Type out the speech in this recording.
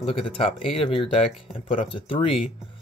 Look at the top 8 of your deck and put up to 3